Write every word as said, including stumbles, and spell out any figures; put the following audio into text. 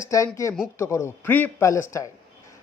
প্যালেস্টাইনকে মুক্ত করো, free Palestine.